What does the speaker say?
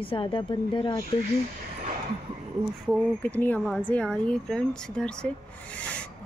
ज़्यादा बंदर आते हैं। वो कितनी आवाज़ें आ रही हैं फ्रेंड्स इधर से।